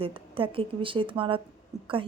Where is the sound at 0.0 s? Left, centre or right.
Right.